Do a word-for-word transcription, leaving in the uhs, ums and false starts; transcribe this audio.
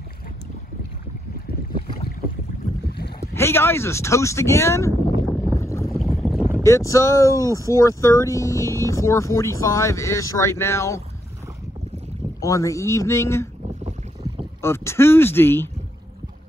Hey guys, it's Toast again. It's oh, four thirty, four forty-five-ish right now on the evening of Tuesday,